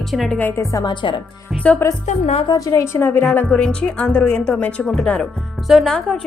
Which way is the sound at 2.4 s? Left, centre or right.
Left.